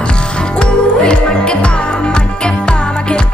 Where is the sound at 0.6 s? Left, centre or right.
Left.